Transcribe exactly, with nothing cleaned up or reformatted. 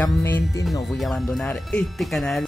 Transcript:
Obviamente no voy a abandonar este canal.